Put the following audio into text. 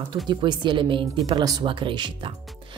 Tutti questi elementi per la sua crescita.